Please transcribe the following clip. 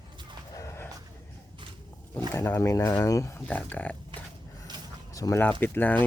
Punta na kami ng dagat. So malapit lang.